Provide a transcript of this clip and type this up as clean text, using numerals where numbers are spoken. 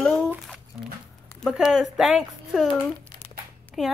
Blue, because thanks to, can y'all